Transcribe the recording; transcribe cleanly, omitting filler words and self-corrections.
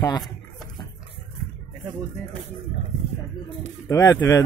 Tuwe, tuwe.